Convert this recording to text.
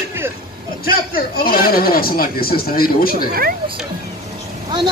Chapter 11. Hold on, Salakia, sister. How you doing? What's your name?